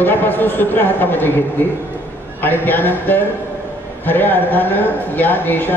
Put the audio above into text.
14पासून सूत्र हातामध्ये घेतली आणि त्यानंतर खऱ्या अर्थानं या देशात.